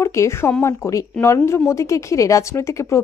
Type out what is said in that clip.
সম্মান করি। নরেন্দ্র মোদীকে ঘিরে রাজনৈতিক।